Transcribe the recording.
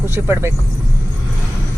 ಖುಷಿ ಪಡಬೇಕು.